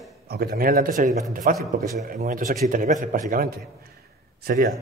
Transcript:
Aunque también el de antes es bastante fácil, porque es el movimiento sexy tres veces, básicamente. Sería